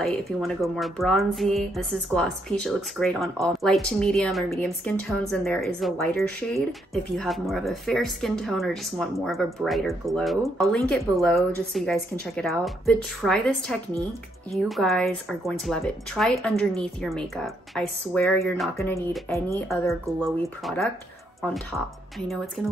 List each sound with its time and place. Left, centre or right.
0.0 s speech: centre